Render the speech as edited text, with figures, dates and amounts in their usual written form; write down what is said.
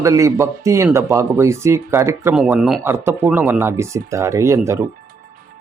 ಭಕ್ತಿಯಿಂದ ಭಾಗವಹಿಸಿ ಕಾರ್ಯಕ್ರಮವನ್ನು ಅರ್ಥಪೂರ್ಣವನ್ನಾಗಿಸಿದ್ದಾರೆ ಎಂದರು.